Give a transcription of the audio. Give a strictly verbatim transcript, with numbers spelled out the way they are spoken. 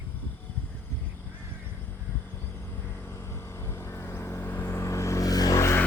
(no speech)